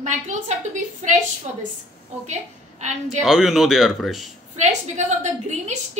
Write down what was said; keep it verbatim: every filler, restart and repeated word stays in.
Mackerels have to be fresh for this, okay? And how you know they are fresh? Fresh because of the greenish.